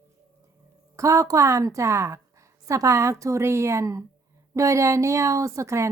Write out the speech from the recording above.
ข้อความจากสภาอาร์คทูเรียน โดยแดเนียล สแครน